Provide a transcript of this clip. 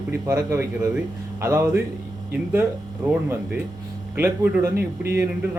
எப்படி பறக்க வைக்கிறது, அதாவது இந்த ட்ரோன் வந்து கிளப்பி விட்ட உடனே இப்படியே நின்று.